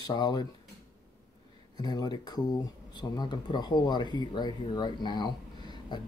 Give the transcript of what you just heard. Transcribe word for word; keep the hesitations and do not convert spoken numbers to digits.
Solid, and then let it cool. So I'm not gonna put a whole lot of heat right here right now. I